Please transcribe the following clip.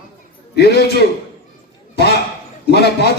ఈరోజు మన పాత.